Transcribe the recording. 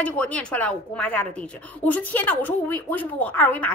他就给我念出来我姑妈家的地址。我说天呐，我说我为什么我二维码？